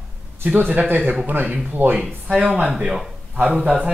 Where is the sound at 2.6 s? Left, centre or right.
Centre.